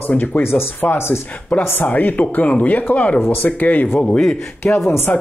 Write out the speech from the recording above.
De coisas fáceis para sair tocando. E é claro, você quer evoluir, quer avançar.